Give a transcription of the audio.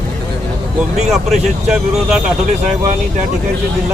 Combing ऑपरेशनच्या विरोधात आठवले साहेबांनी त्या ठिकाणचे जिल्हा.